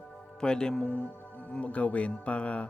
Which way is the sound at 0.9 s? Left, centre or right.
Left.